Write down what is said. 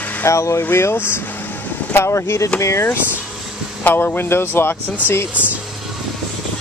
Alloy wheels, power heated mirrors, power windows, locks and seats.